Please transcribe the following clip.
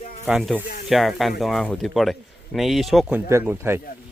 કાંધું જ્યાં કાંધું આ સુધી પડે ને એ ચોખ્ખું જ ભેગું થાય.